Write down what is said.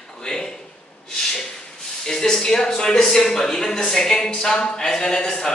Equation. Is this clear? So it is simple, even the second sum as well as the third.